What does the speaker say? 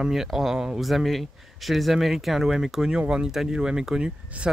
Chez les Américains, l'OM est connu. On va en Italie, l'OM est connu. Ça,